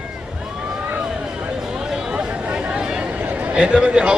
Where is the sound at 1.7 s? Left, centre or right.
Centre.